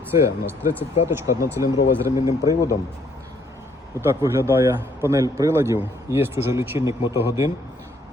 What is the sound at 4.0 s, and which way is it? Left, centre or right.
A man's voice, centre.